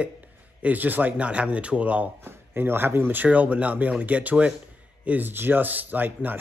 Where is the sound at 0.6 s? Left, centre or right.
Right.